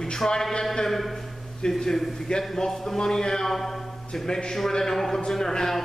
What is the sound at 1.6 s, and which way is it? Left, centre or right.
Speech, left.